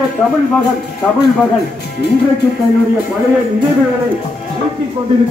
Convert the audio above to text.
தமிழ் மகன் இன்றைக்கு தன்னுடைய பழைய நினைவுகளை மீட்டிக் கொண்டிருக்க.